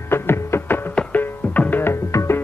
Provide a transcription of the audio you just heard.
(no speech)